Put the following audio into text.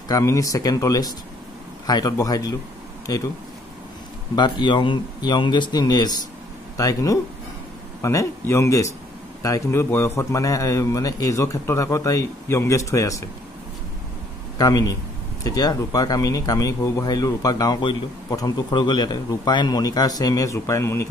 Kamini second tallest, হাইটত বহাই দিলোঁ এইটো। But youngest in age, তাই কিন্তু মানে য়ংগেষ্ট, তাই কিন্তু বয়সত মানে এজৰ ক্ষেত্ৰত আকৌ তাই য়ংগেষ্ট হৈ আছে কামিনী। তেতিয়া ৰূপা কামিনী, কামিনীক সৰু বহাই দিলোঁ, ৰূপাক ডাঙৰ কৰি দিলোঁ। প্ৰথমটো হৈ গ'ল ইয়াতে। Rupa and Monika same age, Rupa and Monika.